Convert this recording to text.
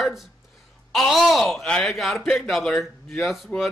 Oh, I got a pick doubler. Just what